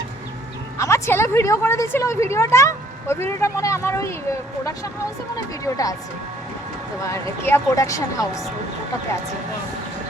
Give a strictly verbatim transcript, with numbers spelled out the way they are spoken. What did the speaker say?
আমার ছেলে ভিডিও করে দিয়েছিল ওই ভিডিওটা, ওই ভিডিওটা মনে হয় আমার ওই প্রোডাকশন হাউসে মনে হয় ভিডিওটা আছে, তোমার কেয়া প্রোডাকশন হাউস, ওটাতে আছে।